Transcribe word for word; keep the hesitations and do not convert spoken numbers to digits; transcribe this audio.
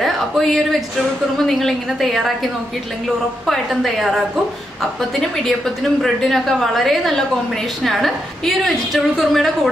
അപ്പോൾ ഈ ഒരു വെജിറ്റബിൾ കുറുമ നിങ്ങൾ ഇങ്ങനെ തയ്യാറാക്കി നോക്കിയിട്ടില്ലെങ്കിൽ ഉറപ്പായിട്ടും തയ്യാറാക്കും. അപ്പത്തിനും ഇടിയപ്പത്തിനും ബ്രെഡിനൊക്കെ വളരെ നല്ല കോമ്പിനേഷനാണ്. ഈ ഒരു വെജിറ്റബിൾ കുറുമയുടെ കൂടെ.